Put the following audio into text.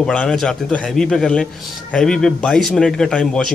बढ़ाना चाहते हैं तो हैवी पे कर लें। हैवी पे 22 मिनट का टाइम वॉशिंग।